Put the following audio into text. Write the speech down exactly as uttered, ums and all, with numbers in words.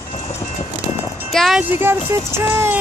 Guys, we got a fifth train!